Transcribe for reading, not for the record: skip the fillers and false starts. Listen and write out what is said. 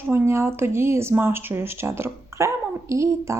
Тоді змащую щедро кремом і так.